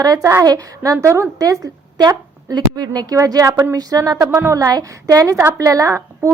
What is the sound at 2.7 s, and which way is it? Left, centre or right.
Speech, right.